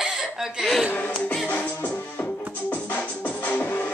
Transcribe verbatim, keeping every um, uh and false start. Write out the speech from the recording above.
Okay.